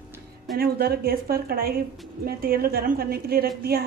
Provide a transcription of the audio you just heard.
मैंने उधर गैस पर कढ़ाई में तेल गरम करने के लिए रख दिया।